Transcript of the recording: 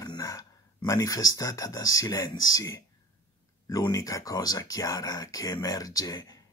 Manifestata da silenzi. L'unica cosa chiara che emerge.